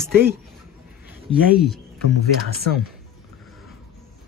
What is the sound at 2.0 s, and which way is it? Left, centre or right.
Speech, right.